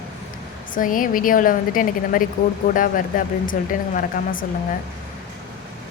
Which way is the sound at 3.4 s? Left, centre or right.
Left.